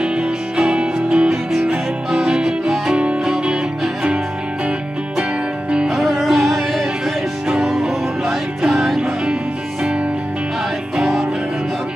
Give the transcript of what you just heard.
Betrayed by the black velvet band. Her eyes, they shone like diamonds. I thought her the